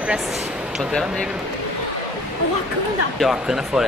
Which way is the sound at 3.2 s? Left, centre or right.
Centre.